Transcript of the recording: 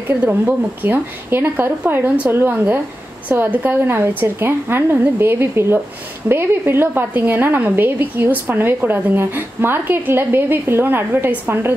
வைக்கிறது ரொம்ப முக்கியம். ஏன்னா கருப்பாயிடும்னு சொல்லுவாங்க. ஸோ அதுக்காக நான் வச்சுருக்கேன். அண்ட் வந்து baby pillow. Baby pillow பார்த்தீங்கன்னா நம்ம பேபிக்கு யூஸ் பண்ணவே கூடாதுங்க. மார்க்கெட்டில் பேபி பில்லோன்னு அட்வர்டைஸ் பண்ணுறது.